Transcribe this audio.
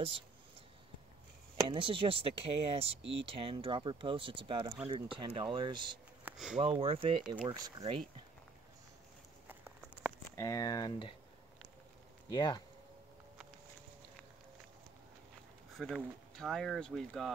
And this is just the KS E10 dropper post. It's about $110. Well worth it. It works great. And yeah. For the tires, we've got